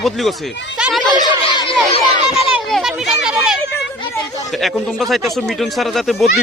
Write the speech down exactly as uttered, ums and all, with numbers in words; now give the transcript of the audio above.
বদলি করছে। তো এখন তোমরা চাইতেছো মিটন স্যার যাতে বদলি।